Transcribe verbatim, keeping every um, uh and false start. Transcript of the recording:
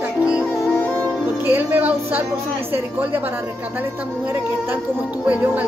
Aquí, porque Él me va a usar por su misericordia para rescatar a estas mujeres que están como estuve yo en